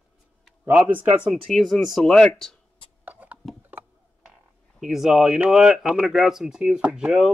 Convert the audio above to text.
Rob just got some teams in select. He's all, you know what? I'm going to grab some teams for Joe.